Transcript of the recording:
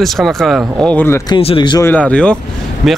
Hech qanaqa og'irlik, qiyinchilik joylari yo'q.